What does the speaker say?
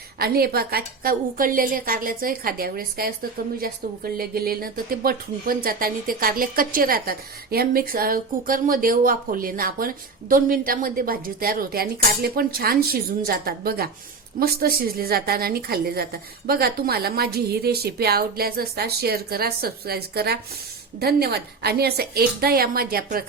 आणि हे बघा, काय उकडलेले कारल्याचं एखाद्या वेळेस काय असतं, कमी जास्त उकडले गेले ना तर ते बठून पण जातात आणि ते कारले कच्चे राहतात. या मिक्स कुकरमध्ये वाफवले ना आपण, 2 मिनिटांमध्ये भाजी तयार होते आणि कारले पण छान शिजून जातात. बघा, मस्त शिजले जातात आणि खाल्ले जातात. बघा, तुम्हाला माझी ही रेसिपी आवडल्यास असता शेअर करा, सबस्क्राईब करा. धन्यवाद. आणि असं एकदा या माझ्या प्रकार.